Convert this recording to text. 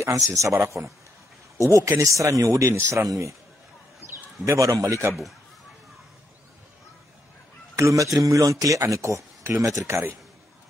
An sen sabara kɔnɔ, o b'o kɛ ni sira min ye, o de ye nin sira ninnu ye. Bɛɛ b'a dɔn Mali ka bon, kilomɛtiri 1,1 miliyɔn ani kɔ kilomɛtiri carré.